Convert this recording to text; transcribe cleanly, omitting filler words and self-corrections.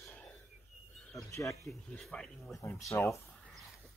Objecting, he's fighting with himself.